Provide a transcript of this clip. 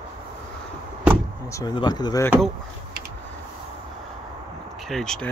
Also in the back of the vehicle, cage down.